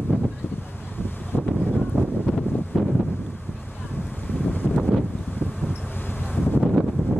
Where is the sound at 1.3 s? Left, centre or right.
Centre.